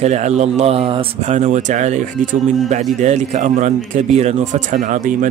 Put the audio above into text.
لعل الله سبحانه وتعالى يحدث من بعد ذلك أمرا كبيرا وفتحا عظيما.